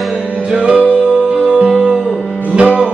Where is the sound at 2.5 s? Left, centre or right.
Right.